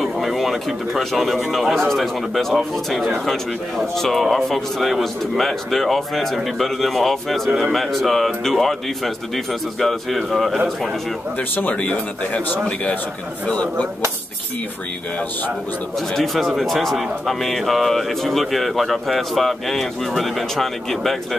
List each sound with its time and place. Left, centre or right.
0.0 s speech: centre
11.3 s speech: left
13.5 s speech: left
16.1 s speech: centre